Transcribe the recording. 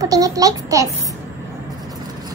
Putting it like this.